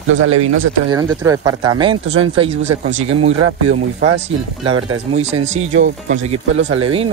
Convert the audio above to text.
Los alevinos se trajeron de otro departamento, eso en Facebook se consigue muy rápido, muy fácil. La verdad es muy sencillo conseguir pues los alevinos.